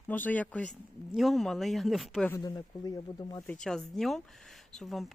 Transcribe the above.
Може, якось днем, але я не впевнена, коли я буду мати час днем, щоб вам.